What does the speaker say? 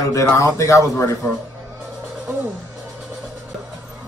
That I don't think I was ready for. Ooh.